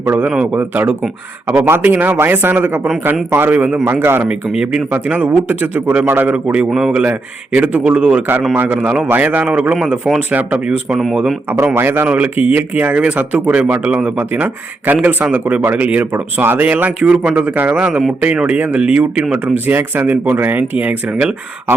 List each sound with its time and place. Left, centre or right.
0.1 s speech: right
4.3 s speech: centre
5.3 s speech: right
6.1 s speech: right
6.3 s a man's voice: right
6.7 s speech: centre
7.0 s a man's voice: right
9.0 s speech: right
10.7 s speech: centre
11.7 s speech: right
12.0 s a man's voice: right
17.7 s a man's voice: right
19.2 s speech: centre
19.7 s speech: right